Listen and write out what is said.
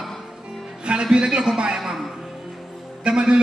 Xale bii rek la ko bàyyee maam dama ni.